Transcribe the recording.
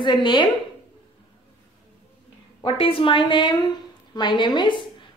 Is a name. What is my name? My name is